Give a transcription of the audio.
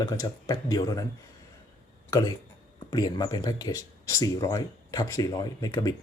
แล้วก็จะแป๊บเดียวเท่านั้น ก็เลยเปลี่ยนมาเป็นแพ็กเกจ 400/400 เมกะบิต